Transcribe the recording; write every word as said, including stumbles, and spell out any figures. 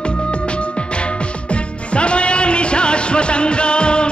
సమయాన్ని శాశ్వతంగా.